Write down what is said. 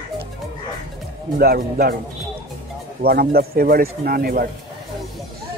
দারুণ দারুণ, one of the favourite naan ever.